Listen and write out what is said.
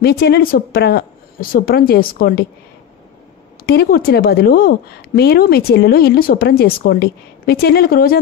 మీ చెల్లెలు శుభ్రం చేసుకోండి. తిని కూర్చునే బదులు మీరు మీ చెల్లెలు ఇల్లు శుభ్రం చేసుకోండి. మీ చెల్లెలకు రోజు.